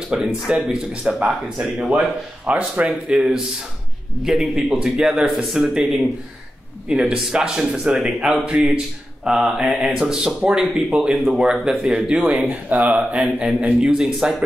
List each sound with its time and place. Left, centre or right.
0.3 s speech: centre
2.4 s speech: right; by 5.6 s centre
5.6 s speech: centre
12.4 s speech: right; by 14.3 s centre